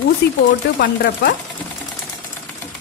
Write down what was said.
ஊசி போட்டு பண்ணுறப்ப.